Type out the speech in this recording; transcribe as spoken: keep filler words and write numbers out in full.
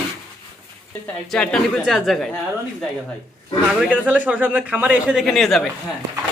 চারটা নিপিল চার জায়গায়। হ্যাঁ, আর অনেক জায়গা ভাই। কোন আগ্রহী ক্রেতা তাহলে সরাসরি আপনার খামারে এসে দেখে নিয়ে যাবে। হ্যাঁ।